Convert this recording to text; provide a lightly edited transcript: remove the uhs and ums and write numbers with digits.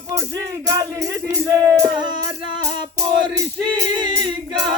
পড়শি গালি দিলে। পাড়া পড়শি।